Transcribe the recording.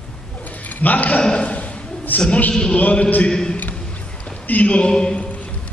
Makar se može govoriti i o